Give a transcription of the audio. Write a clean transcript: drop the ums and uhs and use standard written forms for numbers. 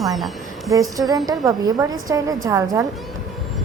হয় না। রেস্টুরেন্টের বা বিয়েবাড়ির স্টাইলের ঝাল ঝাল।